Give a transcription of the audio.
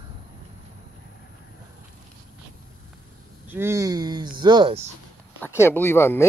Jesus. I can't believe I made